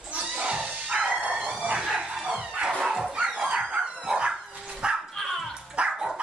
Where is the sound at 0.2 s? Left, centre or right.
Right.